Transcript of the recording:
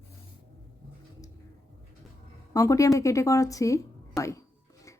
অঙ্কটি আমি কেটে করাচ্ছি। হয়।